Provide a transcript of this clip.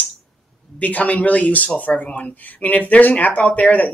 becoming really useful for everyone. I mean, if there's an app out there that